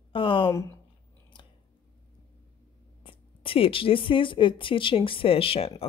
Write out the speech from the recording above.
Teach. This is a teaching session.